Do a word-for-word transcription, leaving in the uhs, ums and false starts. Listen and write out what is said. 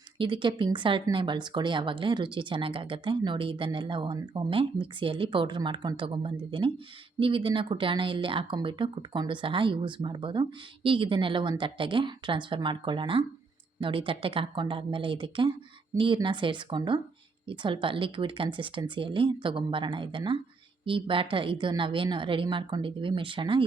ಇದಕ್ಕೆ ಪಿಂಕ್ ಸಾಲ್ಟನ್ನೇ ಬಳಸ್ಕೊಳ್ಳಿ, ಆವಾಗಲೇ ರುಚಿ ಚೆನ್ನಾಗಾಗತ್ತೆ. ನೋಡಿ, ಇದನ್ನೆಲ್ಲ ಒಂದು ಒಮ್ಮೆ ಮಿಕ್ಸಿಯಲ್ಲಿ ಪೌಡ್ರ್ ಮಾಡ್ಕೊಂಡು ತೊಗೊಂಬಂದಿದ್ದೀನಿ. ನೀವು ಇದನ್ನು ಕುಟಾಣೆಯಲ್ಲಿ ಹಾಕ್ಕೊಂಬಿಟ್ಟು ಕುಟ್ಕೊಂಡು ಸಹ ಯೂಸ್ ಮಾಡ್ಬೋದು. ಈಗ ಇದನ್ನೆಲ್ಲ ಒಂದು ತಟ್ಟೆಗೆ ಟ್ರಾನ್ಸ್ಫರ್ ಮಾಡ್ಕೊಳ್ಳೋಣ. ನೋಡಿ, ತಟ್ಟೆಗೆ ಹಾಕ್ಕೊಂಡಾದಮೇಲೆ ಇದಕ್ಕೆ ನೀರನ್ನ ಸೇರಿಸ್ಕೊಂಡು ಇದು ಸ್ವಲ್ಪ ಲಿಕ್ವಿಡ್ ಕನ್ಸಿಸ್ಟೆನ್ಸಿಯಲ್ಲಿ ತೊಗೊಂಬರೋಣ ಇದನ್ನು. ಈ ಬ್ಯಾಟರ್ ಇದು ನಾವೇನು ರೆಡಿ ಮಾಡ್ಕೊಂಡಿದ್ದೀವಿ ಮಿಶ್ರಣ.